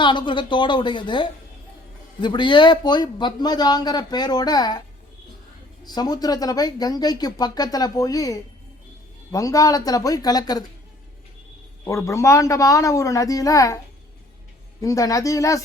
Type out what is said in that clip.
அனுகிரகத்தோட உடையது. இது இப்படியே போய் பத்மஜாங்கிற பேரோட சமுத்திரத்தில் போய் கங்கைக்கு பக்கத்தில் போய் வங்காளத்தில் போய் கலக்கிறது. ஒரு பிரம்மாண்டமான ஒரு நதியில், இந்த நதியில்.